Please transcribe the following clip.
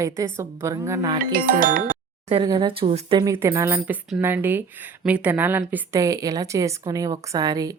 అయితే శుభ్రంగా నాకేశారు. చూసారు కదా, చూస్తే మీకు తినాలనిపిస్తుందండి. మీకు తినాలనిపిస్తే ఇలా చేసుకుని ఒకసారి.